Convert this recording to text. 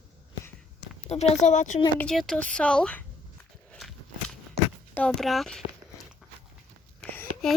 Dobra, zobaczymy, gdzie tu są. Dobra. Ja